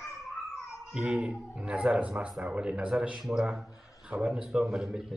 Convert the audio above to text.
این نظر از ما است، ولی نظر شما را خبر نیستم، ولی می‌تونید.